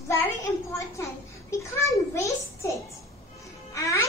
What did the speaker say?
Very important. We can't waste it. And